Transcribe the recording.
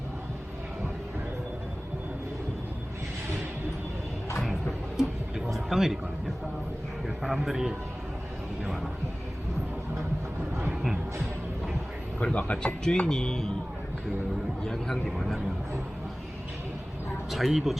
그리고 오늘 평일이거든요. 그래서 사람들이 되게 많아. 그리고 아까 집주인이 그 이야기한 게 뭐냐면 자기도.